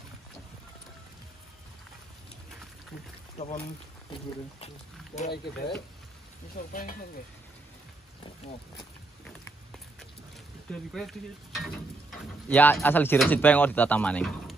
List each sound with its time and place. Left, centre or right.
3.3 s speech: centre
5.1 s speech: left
10.7 s speech: centre